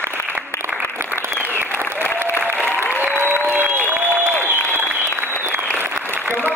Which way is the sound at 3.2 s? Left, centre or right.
Right.